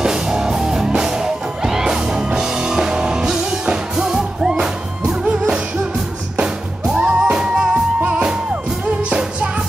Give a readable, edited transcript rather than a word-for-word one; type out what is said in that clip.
Wishes, all of my patience.